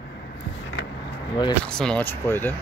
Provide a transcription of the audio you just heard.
Bagaj qismini ochib qo'ydi.